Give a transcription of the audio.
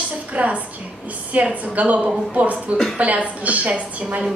В краске, и сердце галопом упорствует в пляске счастья малютки.